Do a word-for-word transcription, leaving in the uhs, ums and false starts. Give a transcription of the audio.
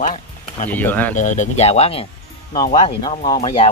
Quá mà cũng đừng, Vừa vừa ha. đừng, đừng có già quá nha. Non quá thì nó không ngon mà già.